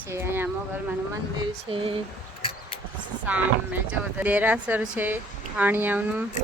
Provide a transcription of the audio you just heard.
છે. અહીંયા મોગલમાનું મંદિર છે. સામે જો દેરાસર છે ભાણિયાનું.